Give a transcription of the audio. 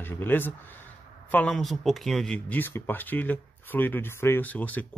Beleza? Falamos um pouquinho de disco e pastilha, fluido de freio. Se você